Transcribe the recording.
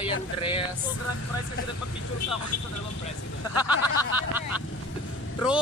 Andres. Grand prize kasi nagpa-picture pa ako sa dalawang president. True.